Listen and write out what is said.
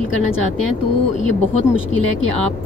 करना चाहते हैं तो ये बहुत मुश्किल है कि आप।